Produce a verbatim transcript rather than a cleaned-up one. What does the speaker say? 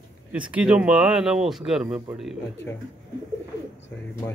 इसकी जो माँ है ना, वो उस घर में पड़ी हुई। अच्छा, सही।